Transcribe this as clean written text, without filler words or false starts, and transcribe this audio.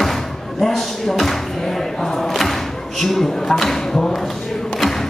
That you don't care about. You know I want you.